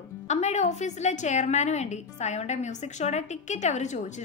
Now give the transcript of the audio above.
അമ്മയുടെ ഓഫീസിലെ ചെയർമാന് വേണ്ടി സയോന്റെ മ്യൂസിക് ഷോയുടെ ടിക്കറ്റ് അവർ ചോദിച്ചിട്ടുണ്ട്.